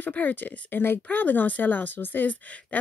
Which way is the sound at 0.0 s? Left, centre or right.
Left.